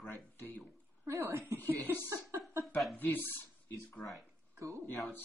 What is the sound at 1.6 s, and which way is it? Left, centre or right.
Speech, left.